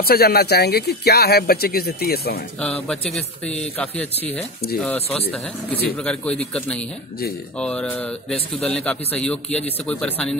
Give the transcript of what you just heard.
आपसे जानना चाहेंगे कि क्या है बच्चे की स्थिति इस समय? बच्चे की स्थिति काफी अच्छी है, स्वस्थ है, किसी प्रकार की कोई दिक्कत नहीं है। जी। और रेस्क्यू दल ने काफी सहयोग किया जिससे कोई परेशानी।